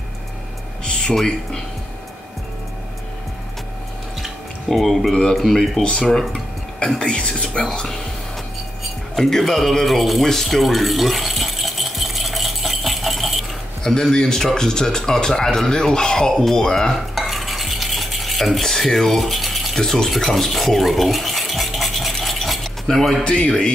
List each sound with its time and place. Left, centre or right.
0.8 s music: centre
1.1 s speech: centre
4.6 s speech: centre
7.1 s speech: left; by 10.3 s centre
10.3 s a sound: centre
13.8 s speech: centre
17.1 s stir: centre
22.1 s mechanisms: centre
23.2 s speech: left